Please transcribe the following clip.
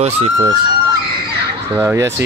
Y pues todavía sigue.